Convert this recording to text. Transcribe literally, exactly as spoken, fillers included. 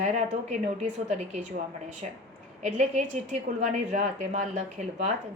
જાહેરાતો કે નોટિસો તરીકે જોવા મળે છે. એટલે કે ચિઠ્ઠી ખુલવાની રાહ, તેમાં લખેલ વાત.